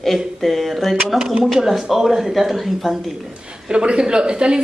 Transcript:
Reconozco mucho las obras de teatros infantiles. Pero por ejemplo, está el